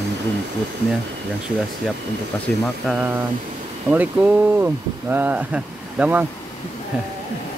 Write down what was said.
Rumputnya yang sudah siap untuk kasih makan. Assalamualaikum. Nah, damang.